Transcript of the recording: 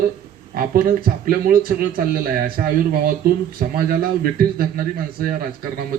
आपणच आपल्यामुळेच सगळं चाललेलं आहे अशा आविर्भावातून समाजाला वेठीस धरणारी माणसं या राजकारणामध्ये.